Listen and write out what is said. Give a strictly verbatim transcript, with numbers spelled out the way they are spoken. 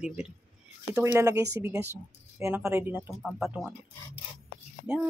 Delivery. Dito ko ilalagay si bigas. Oh. Kaya naka-ready na itong pampatungan. Yan.